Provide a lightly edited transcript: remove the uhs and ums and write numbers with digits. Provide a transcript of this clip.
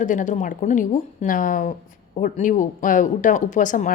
ಏನಾದರೂ ಮಾಡಿಕೊಂಡು ನೀವು ಊಟ ಉಪವಾಸ.